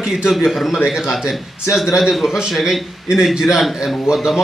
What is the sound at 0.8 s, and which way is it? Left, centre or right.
A man's voice, centre.